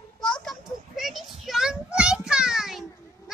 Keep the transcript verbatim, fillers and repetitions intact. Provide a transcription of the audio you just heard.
Welcome to Pretty Strong Playtime.